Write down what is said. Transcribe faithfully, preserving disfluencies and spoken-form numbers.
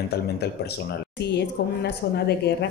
Mentalmente al personal. Sí, es como una zona de guerra.